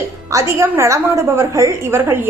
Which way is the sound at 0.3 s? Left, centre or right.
Right.